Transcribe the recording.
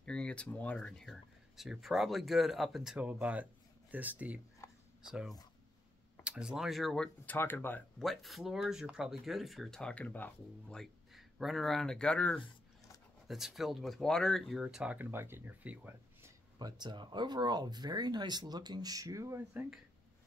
You're gonna get some water in here. So you're probably good up until about this deep. So as long as you're talking about wet floors, you're probably good. If you're talking about like running around a gutter that's filled with water, you're talking about getting your feet wet. But overall, very nice looking shoe, I think.